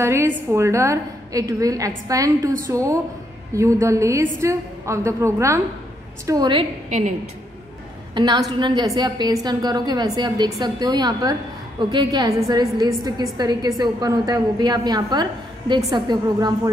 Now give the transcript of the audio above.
Folder, it will expand to show you the list of the program stored in it. And now student, जैसे आप page turn करोगे वैसे आप देख सकते हो यहाँ पर, ओके, कि एसेसरीज लिस्ट किस तरीके से ओपन होता है वो भी आप यहाँ पर देख सकते हो प्रोग्राम फोल्डर।